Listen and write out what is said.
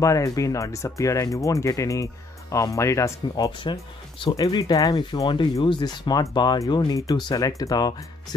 Bar has been disappeared and you won't get any multitasking option. So every time if you want to use this SmartBar, you need to select the